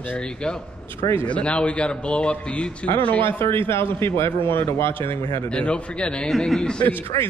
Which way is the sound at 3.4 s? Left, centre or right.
Left.